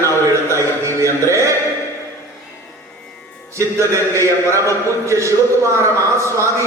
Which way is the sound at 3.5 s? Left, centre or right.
Right.